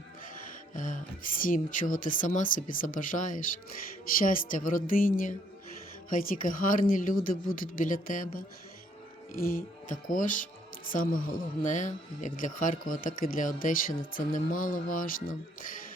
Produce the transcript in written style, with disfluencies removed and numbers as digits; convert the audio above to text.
Всім, чого ти сама собі забажаєш, щастя в родині, хай тільки гарні люди будуть біля тебе. І також саме головне, як для Харкова, так і для Одещини, це немаловажно.